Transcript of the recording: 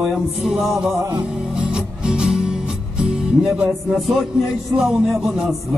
Героям слава! Небесна сотня йшла у небо на.